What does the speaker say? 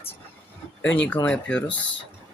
Ön yıkama yapıyoruz.